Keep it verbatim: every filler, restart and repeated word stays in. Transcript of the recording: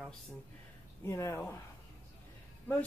And, you know, most